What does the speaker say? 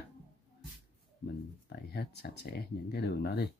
Mình tẩy hết sạch sẽ những cái đường đó đi.